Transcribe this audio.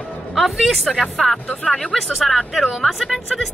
Ho visto che ha fatto Flavio, questo sarà de Roma, se pensate.